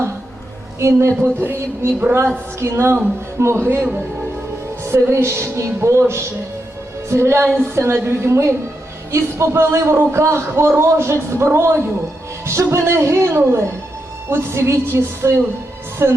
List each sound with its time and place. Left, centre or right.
0.8 s speech: right
1.2 s music: right
2.6 s speech: right
5.1 s speech: right